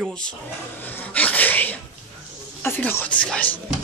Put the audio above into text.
Yours. Okay. I think I got this, guys.